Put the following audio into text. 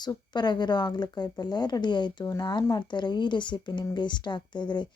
ಸೂಪರಾಗಿರೋ ಹಾಗಲಕಾಯಿ ಪಲ್ಯ ರೆಡಿ ಆಯಿತು. ನಾನು ಮಾಡ್ತಾಯಿರೋ ಈ ರೆಸಿಪಿ ನಿಮಗೆ ಇಷ್ಟ ಆಗ್ತಾಯಿದ್ರೆ.